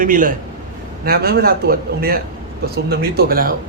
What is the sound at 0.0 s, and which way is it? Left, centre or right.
Speech, right.